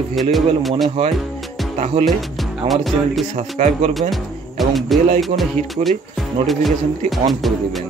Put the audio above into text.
Valuable মনে হয় তাহলে আমার চ্যানেলটি সাবস্ক্রাইব করবেন এবং বেল আইকনে হিট করে নোটিফিকেশানটি অন করে দেবেন।